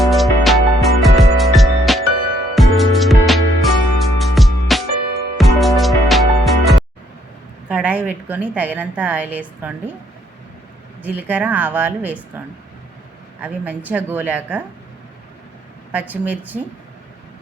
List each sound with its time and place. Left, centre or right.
0.0 s music: centre
4.9 s music: right
5.4 s music: centre
7.7 s a woman's voice: centre
11.0 s a woman's voice: centre
13.4 s a woman's voice: centre
15.9 s a woman's voice: centre